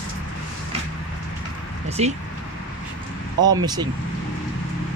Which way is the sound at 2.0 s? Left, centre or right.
Centre.